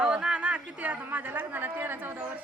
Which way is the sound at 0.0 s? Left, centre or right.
Centre.